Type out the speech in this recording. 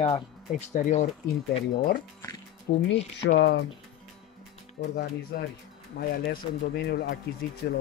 Exterior-interior, cu mici organizări, mai ales în domeniul achizițiilor.